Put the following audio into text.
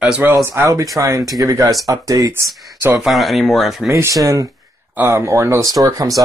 As well as I'll be trying to give you guys updates, so if I find out any more information, or another store comes